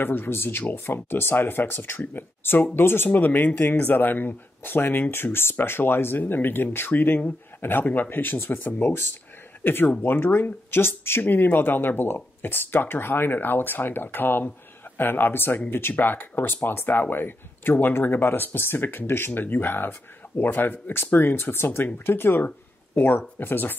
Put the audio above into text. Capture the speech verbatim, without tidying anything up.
Residual from the side effects of treatment. So those are some of the main things that I'm planning to specialize in and begin treating and helping my patients with the most. If you're wondering, just shoot me an email down there below. It's Doctor Hein at alex hein dot com, and obviously I can get you back a response that way. If you're wondering about a specific condition that you have, or if I have experience with something in particular, or if there's a